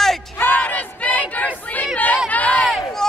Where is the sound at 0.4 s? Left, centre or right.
Left.